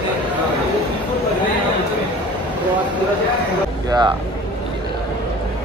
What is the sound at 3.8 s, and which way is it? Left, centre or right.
Speech, centre.